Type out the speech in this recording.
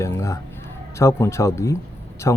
5 6ခွန်6သည်6